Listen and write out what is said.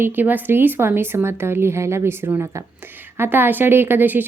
किंवा श्री स्वामी समर्थ लिहायला विसरू नका. आता आषाढी एकादशीच्या.